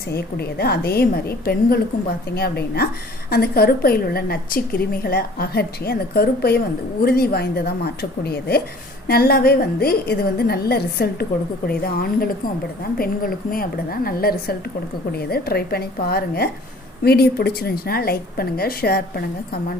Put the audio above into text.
செய்யக்கூடியது. அதே மாதிரி பெண்களுக்கும் பார்த்திங்க அப்படின்னா அந்த கருப்பையில் உள்ள நச்சு கிருமிகளை அகற்றி அந்த கருப்பையை வந்து உறுதி வாய்ந்ததாக மாற்றக்கூடியது. நல்லாவே வந்து இது வந்து நல்ல ரிசல்ட் கொடுக்கக்கூடியது. ஆண்களுக்கும் அப்படி தான், பெண்களுக்குமே அப்படி தான் நல்ல ரிசல்ட் கொடுக்கக்கூடியது. ட்ரை பண்ணி பாருங்கள். வீடியோ பிடிச்சிருந்துச்சுன்னா லைக் பண்ணுங்கள், ஷேர் பண்ணுங்கள், கமெண்ட்.